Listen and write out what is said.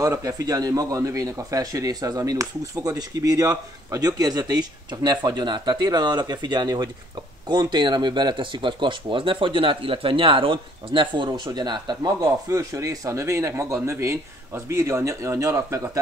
Arra kell figyelni, hogy maga a növénynek a felső része az a mínusz 20 fokot is kibírja, a gyökérzete is, csak ne fagyjon át. Tehát télen arra kell figyelni, hogy a konténer, amiben beletesszük, vagy kaspó, az ne fagyjon át, illetve nyáron az ne forrósodjon át. Tehát maga a felső része a növénynek, maga a növény, az bírja a nyarat meg a